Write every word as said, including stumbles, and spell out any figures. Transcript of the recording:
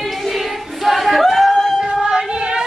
Загадала желание.